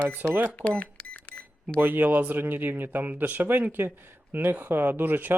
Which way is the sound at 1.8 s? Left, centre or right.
Right.